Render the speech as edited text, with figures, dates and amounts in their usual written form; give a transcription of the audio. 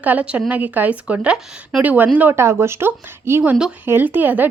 ಕಾಲ ಚೆನ್ನಾಗಿ ಕಾಯಿಸ್ಕೊಂಡ್ರೆ ನೋಡಿ, ಒಂದು ಲೋಟ ಆಗೋಷ್ಟು ಈ ಒಂದು ಹೆಲ್ತಿಯಾದ.